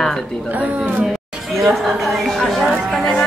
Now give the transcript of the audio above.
させていただいてるんで。よろしくお願いします。